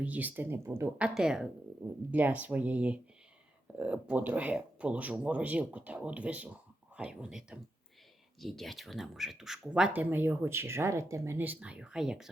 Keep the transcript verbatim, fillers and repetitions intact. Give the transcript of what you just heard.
Їсти не буду. А те для своєї е, подруги положу в морозилку та одвезу. Хай вони там їдять. Вона може тушкуватиме його чи жаритиме, не знаю. Хай як.